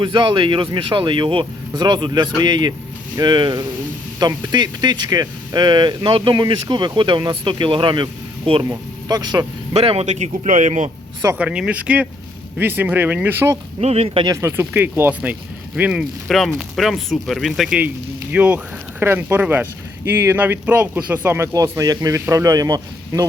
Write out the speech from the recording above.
Взяли і розмішали його зразу для своєї там птички. На одному мішку виходить у нас 100 кг корму. Так що беремо такі, купляємо сахарні мішки, 8 гривень мішок. Ну, він, звісно, цупкий, класний. Він прям супер. Він такий, його хрен порвеш. І на відправку, що саме класно, як ми відправляємо.